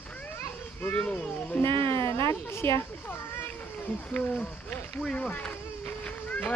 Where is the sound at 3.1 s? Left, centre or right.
Left.